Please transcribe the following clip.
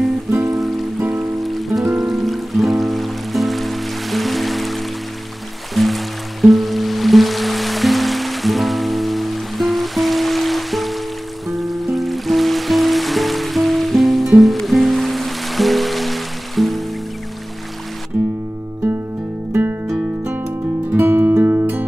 (no speech)